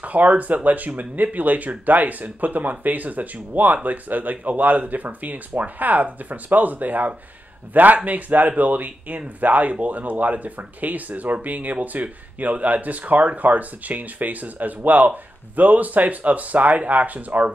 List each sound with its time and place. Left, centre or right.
0.0 s speech: right